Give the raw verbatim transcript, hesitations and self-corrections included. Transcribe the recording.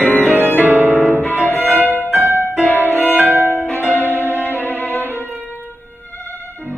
(no speech)